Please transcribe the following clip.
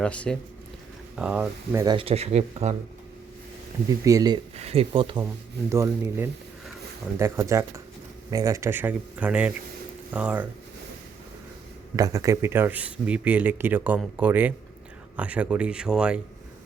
আছে। আর মেগাস্টার শাকিব খান বিপিএলে প্রথম দল নিলেন। দেখা যাক মেগাস্টার শাকিব খানের আর ঢাকা ক্যাপিটালস বিপিএলে কীরকম করে। আশা করি সবাই।